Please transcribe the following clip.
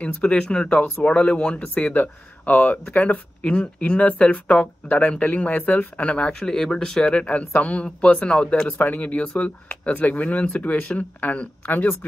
Inspirational talks, what all I want to say, the kind of inner self-talk that I'm telling myself, and I'm actually able to share it, and some person out there is finding it useful. That's like win-win situation, and I'm just